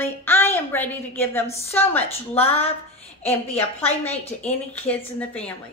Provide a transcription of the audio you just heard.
I am ready to give them so much love and be a playmate to any kids in the family.